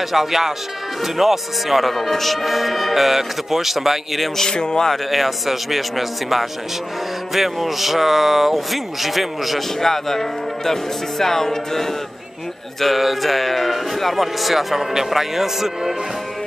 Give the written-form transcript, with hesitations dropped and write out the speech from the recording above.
Aliás, de Nossa Senhora da Luz, que depois também iremos filmar essas mesmas imagens. Vemos, ouvimos e vemos a chegada da procissão da Filarmónica Sociedade Filarmónica União Praiense.